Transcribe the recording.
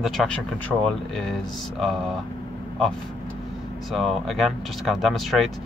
The traction control is off. So again, just to kind of demonstrate.